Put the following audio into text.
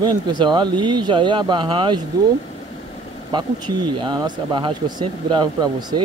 Vendo, pessoal, ali já é a barragem do Pacoti, a nossa barragem que eu sempre gravo para vocês.